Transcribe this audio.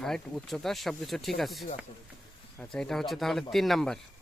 Height, উচ্চতা সবকিছু ঠিক আছে। আচ্ছা, এটা হচ্ছে তাহলে 3 নাম্বার।